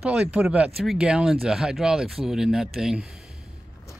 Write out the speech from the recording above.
Probably put about 3 gallons of hydraulic fluid in that thing.